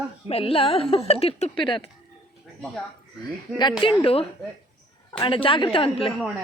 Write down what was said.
ಮೆಲ್ಲ ತಿರ್ತುಪ್ಪಿರ ಗಟ್ಟಿಂಡು ಅಣ್ಣ, ಜಾಗ್ರತೆ ಅಂತಲೇ.